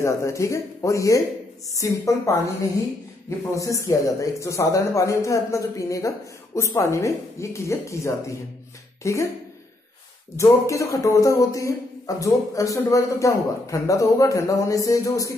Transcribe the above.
जाता है, ठीक है। और ये सिंपल पानी में ही ये प्रोसेस किया जाता है। एक जो साधारण पानी होता है अपना जो पीने का, उस पानी में ये क्रिया की जाती है, ठीक है। जोब की जो कठोरता होती है, अब जोब इसमें डुबाएगा तो क्या होगा, ठंडा तो होगा, ठंडा होने से जो उसकी